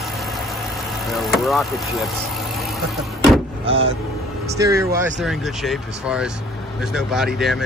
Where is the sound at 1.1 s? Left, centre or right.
Centre.